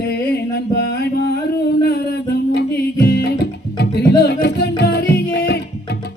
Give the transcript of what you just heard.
நண்பாய் வாரும் நாரத முனியே, திரிலோக சஞ்சாரியே.